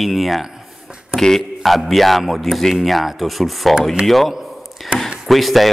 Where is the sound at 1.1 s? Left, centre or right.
Centre.